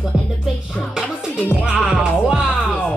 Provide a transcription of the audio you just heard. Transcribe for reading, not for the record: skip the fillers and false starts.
Elevation. I will see you next. Wow.